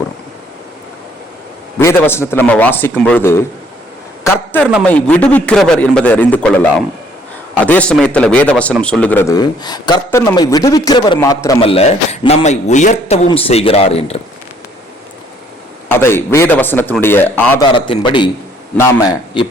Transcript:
வேத வசனத்தை நம்ம வாசிக்கும் பொழுது கர்த்தர் நம்மை விடுவிக்கிறவர் என்பதை அறிந்து கொள்ளலாம். அதே சமயத்தில் வேத வசனம் சொல்லுகிறது, கர்த்தர் நம்மை விடுவிக்கிறவர் மாத்திரமல்ல, நம்மை உயர்த்தவும் செய்கிறார் என்று. அதை வேத வசனத்தினுடைய ஆதாரத்தின்படி நாம.